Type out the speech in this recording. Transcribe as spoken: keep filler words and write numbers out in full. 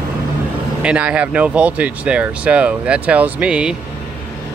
And I have no voltage there. So that tells me